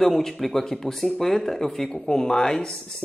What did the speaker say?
Eu multiplico aqui por 50, eu fico com mais